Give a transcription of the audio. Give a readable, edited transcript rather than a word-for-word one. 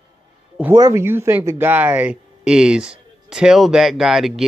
Whoever you think the guy is, tell that guy to get.